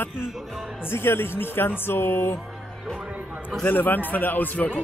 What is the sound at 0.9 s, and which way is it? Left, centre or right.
Speech, left.